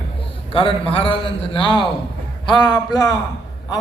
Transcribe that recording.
कारण महाराजांचं नाव हा आपला.